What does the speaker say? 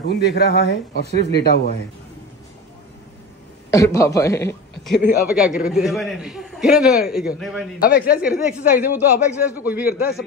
Cartoon देख रहा है और सिर्फ लेटा हुआ है। अरे पापा है, आप क्या कर रहे थे? अब एक्सरसाइज कर रहे थे, एक्सरसाइज है वो तो, आप एक्सरसाइज तो कोई भी करता है।